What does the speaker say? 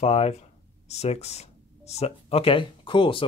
5, 6, 7. Okay, cool. So